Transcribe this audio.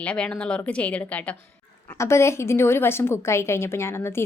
വേണമെന്നുള്ളവർക്ക് ചെയ്തെടുക്കാം കേട്ടോ. അപ്പോൾ അതെ, ഇതിന്റെ ഒരു വശം കുക്കായി കഴിഞ്ഞപ്പോൾ ഞാനൊന്ന്